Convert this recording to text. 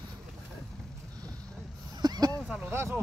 No, un saludazo.